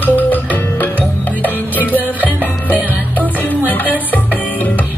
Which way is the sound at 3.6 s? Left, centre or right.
Left.